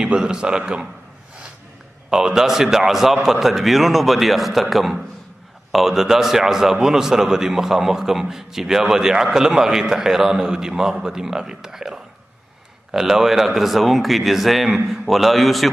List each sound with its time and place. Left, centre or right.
0.0 s a man's voice: centre
2.0 s a man's voice: centre